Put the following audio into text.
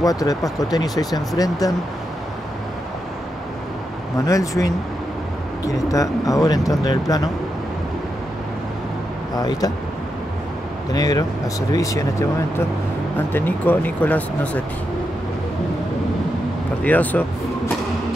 4 de Pasco Tenis hoy se enfrentan Manuel Schwinn, quien está ahora entrando en el plano. Ahí está. De negro, a servicio en este momento, ante Nicolás Nocetti. Partidazo.